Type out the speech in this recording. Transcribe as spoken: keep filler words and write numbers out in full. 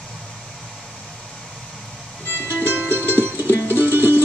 (no speech)